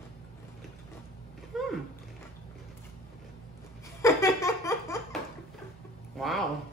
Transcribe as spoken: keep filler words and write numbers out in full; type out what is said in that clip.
Hmm. Wow.